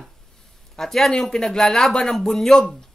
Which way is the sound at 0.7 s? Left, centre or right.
Centre.